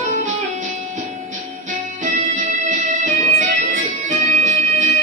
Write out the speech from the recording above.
(no speech)